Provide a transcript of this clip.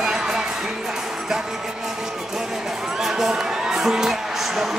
Tranquila, Dani Gennady.